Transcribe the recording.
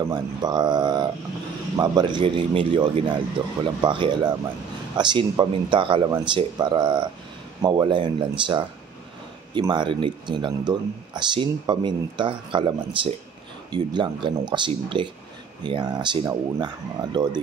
Baka mabaril kayo ni Emilio Aguinaldo. Walang pakialaman. Asin, paminta, kalamansi para mawala yung lansa. I-marinate nyo lang doon. Asin, paminta, kalamansi. Yun lang, ganun kasimple. Yung sinauna, mga lodi.